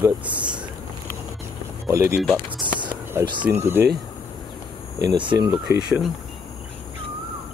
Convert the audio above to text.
Birds or ladybugs I've seen today in the same location.